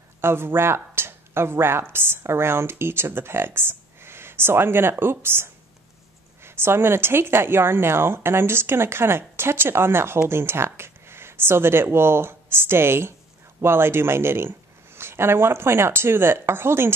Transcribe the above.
of wraps around each of the pegs. So I'm going to, oops. So I'm going to take that yarn now and I'm just going to kind of catch it on that holding tack so that it will stay while I do my knitting. And I want to point out too that our holding